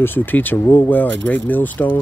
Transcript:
Who teach in Rulewell at Great Millstone.